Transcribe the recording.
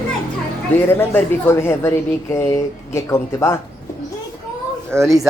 Do you remember before we have very big gecko, Tyba? Gecko. Liza.